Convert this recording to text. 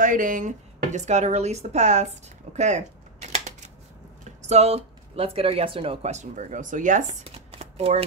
Exciting. You just got to release the past. Okay. So let's get our yes or no question, Virgo. So yes or